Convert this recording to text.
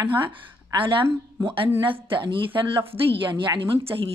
عنها علم مؤنث تأنيثا لفظيا، يعني منتهي.